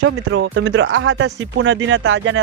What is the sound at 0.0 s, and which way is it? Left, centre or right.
Speech, right.